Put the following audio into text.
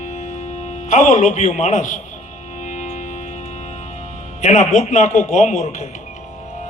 આવો લોભિયો માણસ, એના બૂટ આખો ગોમ ઓળખે.